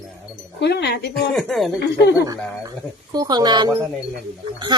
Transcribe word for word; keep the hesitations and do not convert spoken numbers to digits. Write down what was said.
หนามันนี่นะ คู่ทั้งหนาติปู นึกถึงข้างหน้า คู่ข้างหน้า ว่าท่านเน้นๆนะ